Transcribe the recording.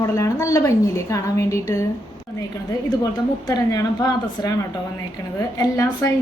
മോഡലാണ്. നല്ല ഭംഗിയില്ലേ കാണാൻ വേണ്ടിയിട്ട്. വന്നേക്കണത് ഇതുപോലത്തെ മുത്തരഞ്ഞാണം പാദസരമാണ് കേട്ടോ വന്നേക്കണത്. എല്ലാ